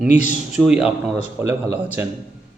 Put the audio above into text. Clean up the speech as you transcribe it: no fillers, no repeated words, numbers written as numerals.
নিশ্চয়ই আপনারা সকলে ভালো আছেন।